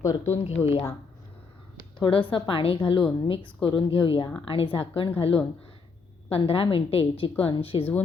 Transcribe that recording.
परतून घेऊया. थोडंसं पाणी घालून मिक्स करून घेऊया आणि झाकण घालून 15 मिनटे चिकन शिजवून.